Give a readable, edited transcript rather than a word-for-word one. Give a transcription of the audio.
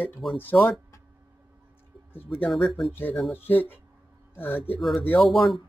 That to one side, because we're going to reference that in a sec. Get rid of the old one.